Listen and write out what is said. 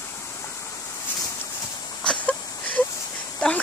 Tamo.